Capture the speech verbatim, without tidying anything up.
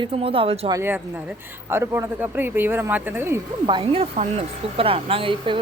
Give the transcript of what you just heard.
இருக்கும்போது அவர் ஜாலியாக இருந்தார். அவர் போனதுக்கப்புறம் இப்போ இவரை மாற்றினதுக்கு இவரும் பயங்கர ஃபன்னு, சூப்பராக. நாங்கள் இப்போ.